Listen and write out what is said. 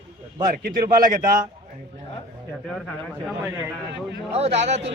बर, किती रुपयाला घेता? हो दादा.